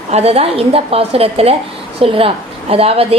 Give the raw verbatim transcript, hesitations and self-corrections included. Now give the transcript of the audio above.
அதை தான் இந்த பாசுரத்தில் சொல்கிறா. அதாவது.